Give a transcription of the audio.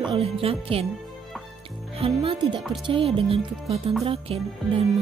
Oleh Draken. Hanma tidak percaya dengan kekuatan Draken dan